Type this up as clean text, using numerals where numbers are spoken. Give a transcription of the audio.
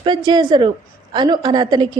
చేసరు అను అతనికి.